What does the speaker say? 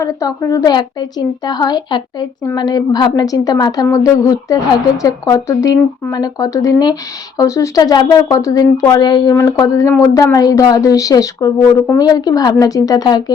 তখন শুধু একটাই চিন্তা হয়, একটাই মানে ভাবনা চিন্তা মাথার মধ্যে ঘুরতে থাকে যে কতদিন, মানে কতদিনে ওষুধটা যাবে আর কতদিন পরে, মানে কতদিনের মধ্যে আমার এই ধোয়াধুয়ি শেষ করবো, ওরকমই আর কি ভাবনা চিন্তা থাকে।